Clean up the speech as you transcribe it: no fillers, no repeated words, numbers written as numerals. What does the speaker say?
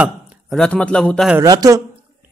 रथ मतलब होता है रथ।